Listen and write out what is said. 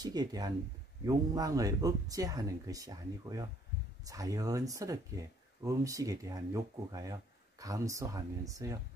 음식에 대한 욕망을 억제하는 것이 아니고요. 자연스럽게 음식에 대한 욕구가요, 감소하면서요.